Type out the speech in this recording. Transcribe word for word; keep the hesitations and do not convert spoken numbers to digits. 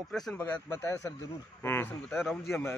Operation बताया sir, जरूर operation बताया राहुल जी हमें।